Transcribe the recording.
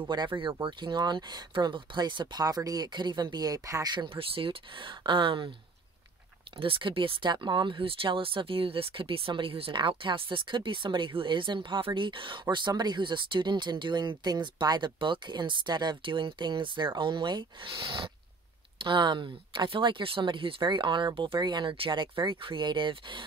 Whatever you're working on from a place of poverty. It could even be a passion pursuit. This could be a stepmom who's jealous of you. This could be somebody who's an outcast. This could be somebody who is in poverty, or somebody who's a student and doing things by the book instead of doing things their own way. I feel like you're somebody who's very honorable, very energetic, very creative.